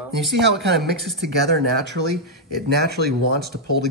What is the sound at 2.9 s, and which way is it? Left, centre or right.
Speech, right.